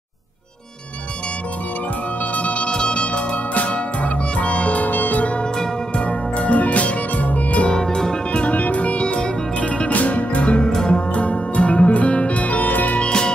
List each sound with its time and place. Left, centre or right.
2.3 s music: left
5.4 s music: left
7.7 s music: centre
8.4 s music: left
13.0 s music: centre